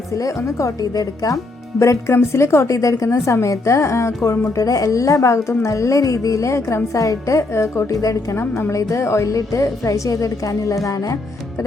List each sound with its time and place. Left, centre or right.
0.2 s a woman's voice: left
1.8 s a woman's voice: left